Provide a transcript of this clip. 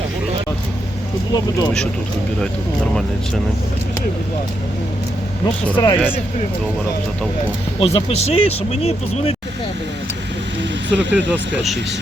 То було б добре. Будем еще тут выбирать, тут нормальные цены. Ну, постарайся. 45 долларов за толпу. О, запиши, що мені позвонити. 43 25. По 6.